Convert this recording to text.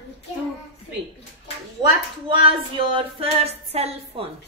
2, 3. What was your first cell phone?